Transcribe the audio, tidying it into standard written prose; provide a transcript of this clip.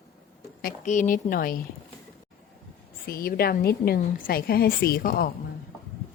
แม็กกี้นิดหน่อย สีอิ๊วดำนิดนึง ใส่แค่ให้สีเขาออกมา